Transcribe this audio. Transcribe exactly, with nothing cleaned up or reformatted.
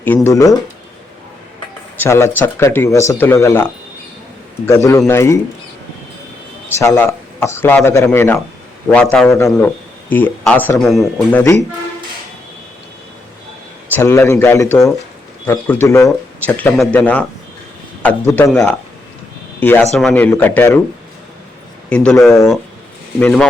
ఇందులో చాలా చక్కటి వసతులు గల గదులున్నాయి. చాలా ఆహ్లాదకరమైన వాతావరణంలో ఈ ఆశ్రమము ఉన్నది. చల్లని గాలితో ప్రకృతిలో చెట్ల మధ్యన అద్భుతంగా ఈ ఆశ్రమాన్ని వీళ్ళు కట్టారు. ఇందులో మినిమం.